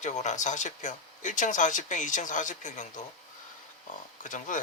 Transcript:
적으로 한 40평, 1층 40평, 2층 40평 정도, 그 정도.